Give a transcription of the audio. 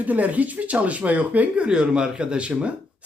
Hiçbir çalışma yok. Ben görüyorum arkadaşımı.